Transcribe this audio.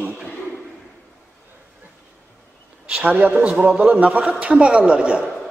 Mumkin. Shariatimiz, birodarlar, nafaqat kambag'allarga,